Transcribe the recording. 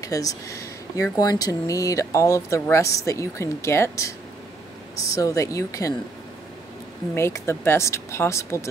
Because you're going to need all of the rest that you can get so that you can make the best possible